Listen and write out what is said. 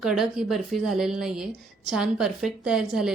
कडक ही बर्फी झालेली नाही आहे, छान परफेक्ट तयार झालेली.